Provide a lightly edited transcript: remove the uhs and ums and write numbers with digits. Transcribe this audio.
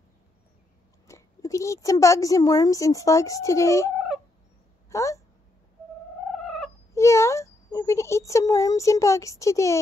You can eat some bugs and worms and slugs today? Huh? Yeah, you're going to eat some worms and bugs today.